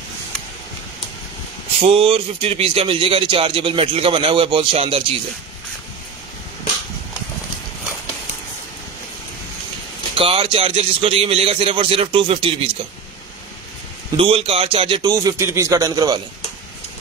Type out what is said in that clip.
450 rupees का मिल जाएगा, rechargeable metal का बना हुआ है, बहुत शानदार चीज़ है। कार चार्जर जिसको चाहिए मिलेगा सिर्फ और सिर्फ 250 रुपीज़ का। Dual car charger 250 rupees का डन करवा लें।